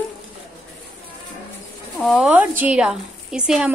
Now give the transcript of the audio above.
और जीरा, इसे हम।